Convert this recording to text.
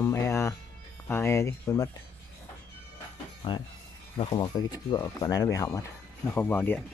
EA AE chứ, quên mất. Đấy, nó không vào cái cửa này nó bị hỏng mất, nó không vào điện.